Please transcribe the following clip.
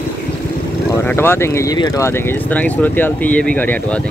और हटवा देंगे, ये भी हटवा देंगे। जिस तरह की सूरत हाल थी ये भी गाड़ियाँ हटवा देंगे।